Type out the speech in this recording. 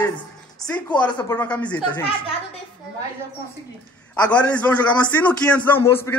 Deles. 5 horas pra pôr uma camiseta, gente. Cagado de fome. Mas eu consegui. Agora eles vão jogar uma sinuquinha antes do almoço, porque